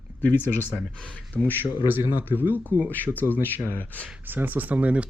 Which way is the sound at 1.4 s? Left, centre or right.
Centre.